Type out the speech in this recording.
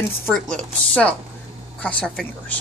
Froot Loops. So, cross our fingers.